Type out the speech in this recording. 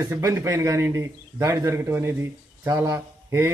సిబ్బంది పైన కానివ్వండి దాడి జరగటం అనేది చాలా.